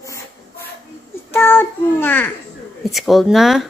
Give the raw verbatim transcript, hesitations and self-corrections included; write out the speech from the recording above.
It's cold na. It's cold na?